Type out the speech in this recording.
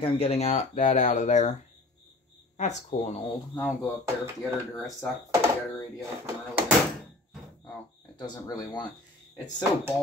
I'm getting that out of there. That's cool and old. I'll go up there with the other Durasuck for the other radio from earlier. Oh, it doesn't really want... It's so